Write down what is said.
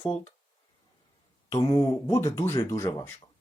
Тому буде дуже і дуже важко.